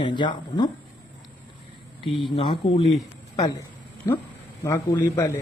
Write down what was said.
ကြပေါ့နော်ဒီ994ပတ်လေနော်994ပတ်လေ။